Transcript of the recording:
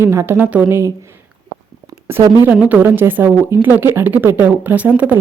నటనతోని సమీరను దూరం చేశావు, ఇంట్లోకి అడుగుపెట్టావు, ప్రశాంతత.